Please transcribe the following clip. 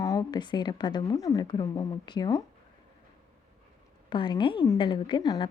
மாவு பிசைகிற பதமும் நம்மளுக்கு ரொம்ப முக்கியம். பாருங்கள், இந்த அளவுக்கு நல்லா